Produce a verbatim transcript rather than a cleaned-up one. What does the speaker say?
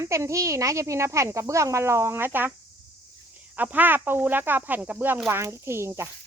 เต็มที่นะยายพินเอาแผ่นกระเบื้องมาลองนะจ๊ะ เอาผ้าปูแล้วก็เอาแผ่นกระเบื้องวางอีกทีจ้ะ